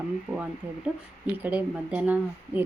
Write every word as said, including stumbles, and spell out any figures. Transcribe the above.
ತಂಪು ಅಂತ ಹೇಳ್ಬಿಟ್ಟು ಈ ಕಡೆ ಮಧ್ಯಾಹ್ನ.